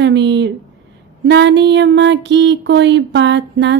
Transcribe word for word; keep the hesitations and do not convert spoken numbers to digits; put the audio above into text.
समीर। नानी अम्मा की कोई बात ना।